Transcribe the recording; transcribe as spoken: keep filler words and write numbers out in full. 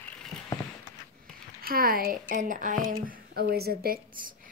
Hi, and I'm Elizabeth.